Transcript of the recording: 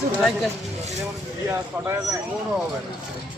হবে না।